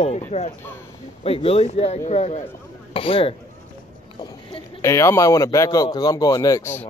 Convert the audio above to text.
It cracked. Wait, really? Yeah, it cracked. Where? Hey, I might want to back up because I'm going next.